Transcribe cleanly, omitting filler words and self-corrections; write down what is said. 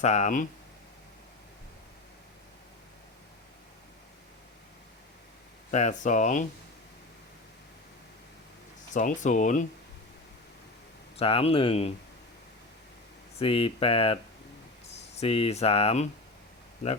3 82 20 31 48 43 แล้ว